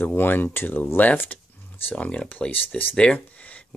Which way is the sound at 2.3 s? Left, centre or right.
Left.